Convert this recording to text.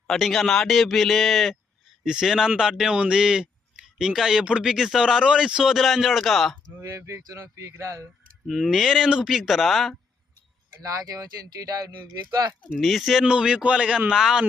అటు ఇంకా నాటి పీలే, ఈ సేనంతా అట్నే ఉంది. ఇంకా ఎప్పుడు పీకిస్తావు రా రోరి సోదిలా అంజోడక? నువ్వేం పీకుతున్నావు, పీకి రాదు. నేనెందుకు పీకుతారా? నాకేమొచ్చింది తీటా, నువ్వు పీక్కో. నీ సేను నువ్వు పీక్కోవాలి కానీ నా.